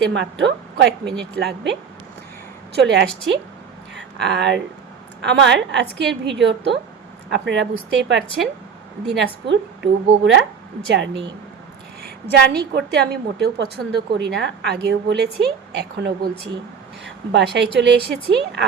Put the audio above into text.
মাত্র কয়েক মিনিট লাগবে, চলে আসছি। আর আমার আজকের ভিডিও তো আপনারা বুঝতেই পারছেন, Dinajpur two Bogura journey. Journey করতে আমি মোটেও পছন্দ করি না, আগেও বলেছি, এখনও বলছি। বাসায় চলে এসেছি।